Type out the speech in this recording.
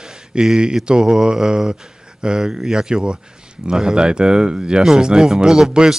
І того, як його. Нагадайте, я Ну, щось навіть не можу. Було вбивство.